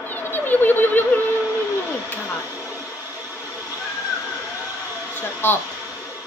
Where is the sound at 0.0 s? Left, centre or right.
Left.